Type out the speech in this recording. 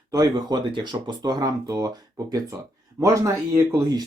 Той виходить, якщо по 100 грам, то по 500. Можна і екологічно.